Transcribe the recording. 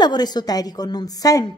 Lavoro esoterico non sempre.